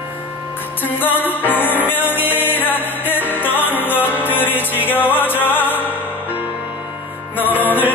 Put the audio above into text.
같은 건 운명이라 했던 것들이 지겨워져. 넌 오늘.